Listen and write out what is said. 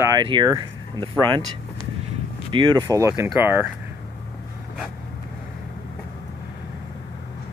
Side here in the front. Beautiful looking car.